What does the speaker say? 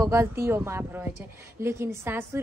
गलतियो माफ रहै छै, लेकिन सासुर।